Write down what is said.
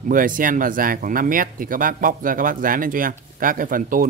10 cm và dài khoảng 5 mét thì các bác bóc ra các bác dán lên cho em các cái phần tôn.